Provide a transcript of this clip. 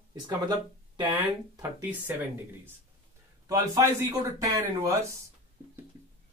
इसका मतलब tan 37 degrees. तो alpha is equal to tan inverse।